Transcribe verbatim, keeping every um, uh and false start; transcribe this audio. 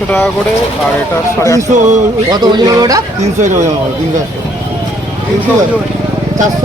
টাকা করে, আর এটা সাড়ে তিনশো। কত ওজন হবে ওটা? তিনশো, এটা ওজন হবে তিনশো, তিনশো চারশো।